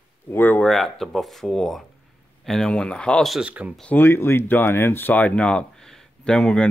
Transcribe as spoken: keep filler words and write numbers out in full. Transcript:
Where we're at the before. And then when the house is completely done inside and out, then we're gonna